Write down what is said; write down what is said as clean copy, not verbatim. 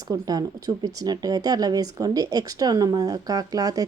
వేసుకుంటాను. చూపించినట్టుగా అయితే అట్లా వేసుకోండి. ఎక్స్ట్రా ఉన్న క్లాత్.